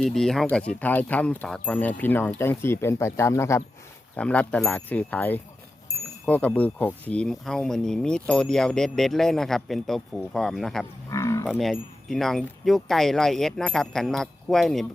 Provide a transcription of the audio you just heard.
ดีๆเฮากับสิท้ายทำฝากพ่อแม่พี่น้องจังสี่เป็นประจำนะครับสำหรับตลาดซื้อขาย โคกระบือโคกสีเฮามื้อนี้มีโตวเดียวเด็ดๆเลยนะครับ เป็นตัวผู้พร้อมนะครับ พ่อแม่พี่น้องอยู่ไกล101นะครับขันมาคุ้ยนี่